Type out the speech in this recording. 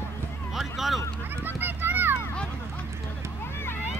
Արի Կարո։